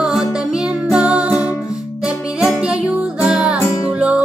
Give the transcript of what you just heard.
Temiendo, te pide ti ayuda, tú lo